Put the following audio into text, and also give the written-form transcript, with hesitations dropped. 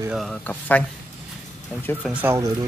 Cặp phanh, phanh trước phanh sau rồi đôi.